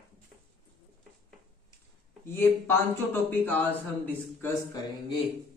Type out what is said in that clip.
ये पांचों टॉपिक आज हम डिस्कस करेंगे।